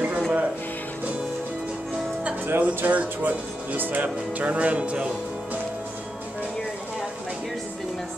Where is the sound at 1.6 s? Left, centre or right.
Centre.